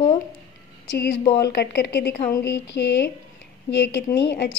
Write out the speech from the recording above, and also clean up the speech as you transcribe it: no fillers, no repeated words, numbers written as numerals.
चीज़ ball cut करके दिखाऊंगी कि ये कितनी अच्छी।